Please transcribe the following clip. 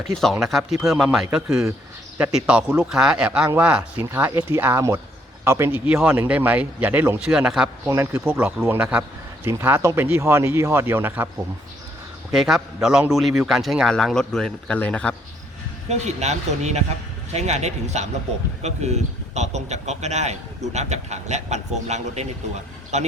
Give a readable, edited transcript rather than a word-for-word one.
ที่2นะครับที่เพิ่มมาใหม่ก็คือ จะติดต่อคุณลูกค้าแอบอ้างว่าสินค้า STR หมด เอาเป็นอีกยี่ห้อหนึ่งได้ไหม อย่าได้หลงเชื่อนะครับ พวกนั้นคือพวกหลอกลวงนะครับ สินค้าต้องเป็นยี่ห้อนี้ยี่ห้อเดียวนะครับผม โอเคครับ เดี๋ยวลองดูรีวิวการใช้งานล้างรถด้วยกันเลยนะครับ เครื่องฉีดน้ำตัวนี้นะครับ ใช้งานได้ถึง 3 ระบบก็คือต่อตรงจากก๊อกก็ได้ ดูดน้ำจากถังและปั่นโฟมล้างรถได้ในตัว ตอนนี้